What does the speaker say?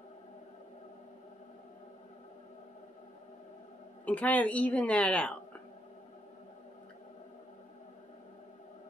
And kind of even that out.